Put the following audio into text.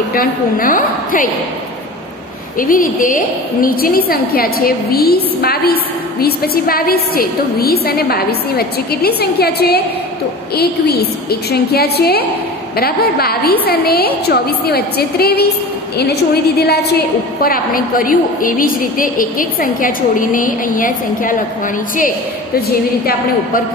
Pattern પૂર્ણ થઈ. એવી રીતે નીચેની સંખ્યા છે 20, 22, 20 પછી 22 છે, તો 20 અને 22ની વચ્ચે કેટલી સંખ્યા છે? તો 21, એક સંખ્યા છે, બરાબર. 22 અને 24ની વચ્ચે 23, એને છોડી દીધેલા છે. ઉપર આપણે કર્યું એવી જ રીતે એક એક સંખ્યા છોડીને અહીંયા સંખ્યા લખવાની છે. તો જેવી રીતે આપણે ઉપર